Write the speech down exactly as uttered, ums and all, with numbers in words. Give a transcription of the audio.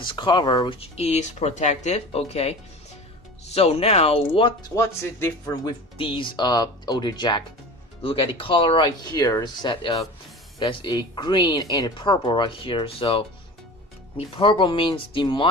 Cover, which is protective. Okay, so now what what's it different with these uh audio jack? Look at the color right here. It's that uh, there's a green and a purple right here. So the purple means the